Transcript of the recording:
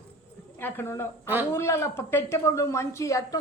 ఎక్కడ ఉండవు. ఆ ఊర్లలో పెట్టుబడులు మంచి ఎట్ట.